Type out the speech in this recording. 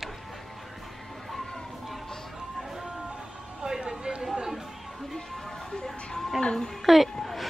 Hallå. Hej.